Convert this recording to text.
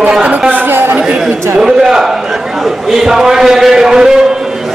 కృషి చేయాలని పిలుపునిచ్చారు. ముందుగా ఈ సమావేశానికి ముందు.